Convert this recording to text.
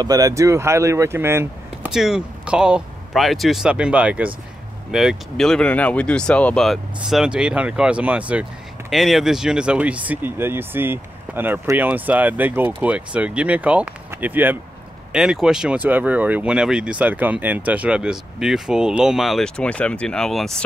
But I do highly recommend to call prior to stopping by, because believe it or not, we do sell about 700 to 800 cars a month. So any of these units that you see on our pre-owned side, they go quick. So give me a call if you have any question whatsoever, or whenever you decide to come and test drive this beautiful low mileage 2017 Avalon.